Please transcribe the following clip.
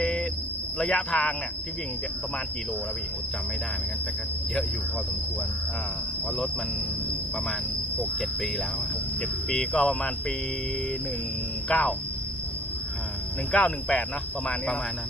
ระยะทางเนี่ยที่วิ่งจะประมาณกี่โลแล้วพี่ โอ้จำไม่ได้เหมือนกันแต่ก็เยอะอยู่พอสมควร เพราะรถมันประมาณ 6-7 ปีแล้วอะ 6-7 ปีก็ประมาณปี19 1918เนาะประมาณนี้ ประมาณนั้น